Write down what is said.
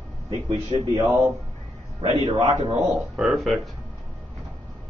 I think we should be all ready to rock and roll. Perfect.